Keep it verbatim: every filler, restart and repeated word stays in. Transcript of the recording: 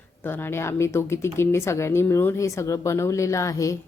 तर आणि आम्ही दोघी तिघींनी सगळ्यांनी मिळून हे सगळं बनवलेलं आहे.